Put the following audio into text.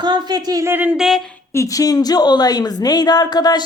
Fetihlerinde ikinci olayımız neydi arkadaşlar?